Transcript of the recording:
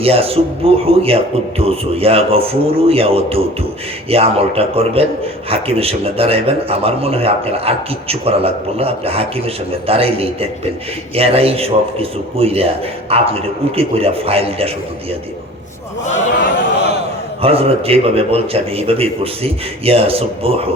ইয়া সুব্বুহু ইয়া কুদ্দুসু ইয়া গফুরু ইয়া ওদুদু, এই আমলটা করবেন, হাকিমের সামনে দাঁড়াইবেন। আমার মনে হয় আপনার আর কিচ্ছু করা লাগবে না, আপনি হাকিমের সামনে দাঁড়াইলেই দেখবেন এরাই সব কিছু কইরা আপনার উকে কইরা ফাইলটা শুধু দিয়া দিব। হযরত যেভাবে বলছে আমি এইভাবেই করছি। ইয়া সুব্বুহু।